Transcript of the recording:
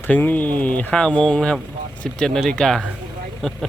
ถึงนี่5 โมงนะครับ 17 นาฬิกา